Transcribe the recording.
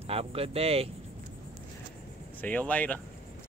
Have a good day. See you later.